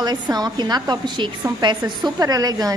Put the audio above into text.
Coleção aqui na Top Chic são peças super elegantes.